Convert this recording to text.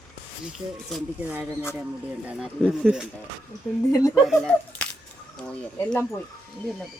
എനിക്ക് ചന്തിക്ക് താഴെ നേരെ മുടിയുണ്ട്, നല്ല മുടിയുണ്ട്. എല്ലാം പോയി. എല്ലാം പോയി, മുടിയെല്ലാം പോയി.